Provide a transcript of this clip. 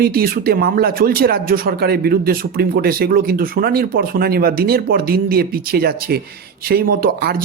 ইস্যুতে মামলা চলছে রাজ্য সরকারের বিরুদ্ধে সুপ্রিম কোর্টে, সেগুলো কিন্তু শুনানির পর শুনানি বা দিনের পর দিন দিয়ে পিছিয়ে যাচ্ছে। সেই মতো।